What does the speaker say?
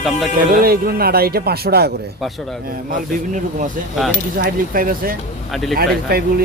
দামটা কি? এগুলো নাড়া, এটা 500 টাকা করে। 500 টাকা করে। হ্যাঁ, মাল বিভিন্ন রকম আছে। এখানে কিছু হাইড্রোলিক পাইপ আছে। হাইড্রোলিক পাইপগুলি।